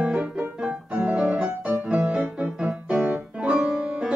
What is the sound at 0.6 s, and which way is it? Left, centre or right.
Music, centre.